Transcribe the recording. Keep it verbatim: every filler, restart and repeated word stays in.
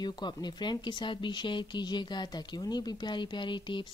को अपने फ्रेंड के साथ भी शेयर कीजिएगा ताकि उन्हें भी प्यारी प्यारी टिप्स।